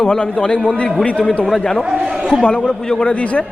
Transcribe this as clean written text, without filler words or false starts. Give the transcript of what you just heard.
ভালো। আমি তো অনেক মন্দির ঘুরি, তোমরা জানো, খুব ভালো করে পুজো করে দিয়েছে।